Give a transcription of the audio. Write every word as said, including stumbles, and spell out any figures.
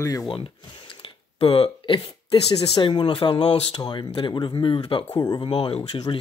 One. But if this is the same one I found last time, then it would have moved about a quarter of a mile, which is really